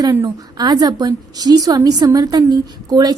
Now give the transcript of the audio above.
मित्रांनो, आज आपण श्री स्वामी समर्थांनी कोळ्याची.